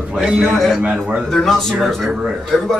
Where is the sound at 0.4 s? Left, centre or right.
Centre.